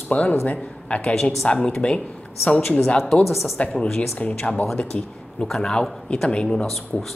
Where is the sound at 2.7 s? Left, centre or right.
Centre.